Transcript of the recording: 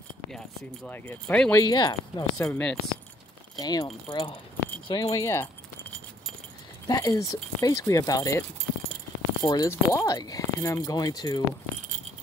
Yeah, it seems like it. But anyway, yeah. No, 7 minutes. Damn, bro. So anyway, yeah. That is basically about it for this vlog. And I'm going to